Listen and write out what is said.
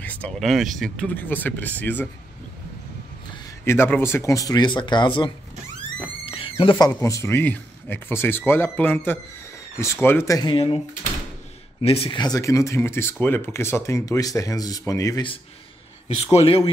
Restaurante, tem tudo que você precisa. E dá pra você construir essa casa. Quando eu falo construir, é que você escolhe a planta, escolhe o terreno. Nesse caso aqui não tem muita escolha, porque só tem dois terrenos disponíveis. Escolheu o